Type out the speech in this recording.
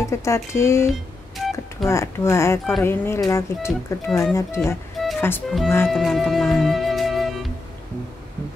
Itu tadi kedua dua ekor ini lagi di keduanya di vas bunga, teman-teman.